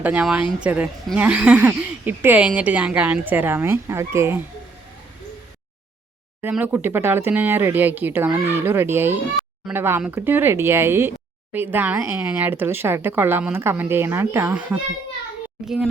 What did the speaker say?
ഞാൻ വാങ്ങിച്ചത്. ഞാൻ ഇട്ട് കഴിഞ്ഞിട്ട് ഞാൻ കാണിച്ചു തരാമേ. ഓക്കെ, നമ്മൾ കുട്ടിപ്പട്ടാളത്തിനെ ഞാൻ റെഡിയാക്കിയിട്ട് നമ്മൾ നീലും റെഡിയായി, നമ്മുടെ വാമക്കുട്ടിയും റെഡിയായി. അപ്പോൾ ഇതാണ് ഞാൻ എടുത്തുള്ള ഷർട്ട്. കൊള്ളാമോന്ന് കമൻറ്റ് ചെയ്യണം കേട്ടോ. എനിക്കിങ്ങനെ.